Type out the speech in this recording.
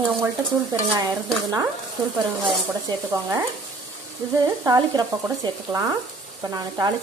உங்கள்கிட்ட தூள் பெருங்காயம் இருந்ததுன்னா தூள் பெருங்காயம் கூட சேர்த்துக்கோங்க. இது தாளிக்கிறப்ப கூட சேர்த்துக்கலாம். இப்போ நான் தாளிச்சு.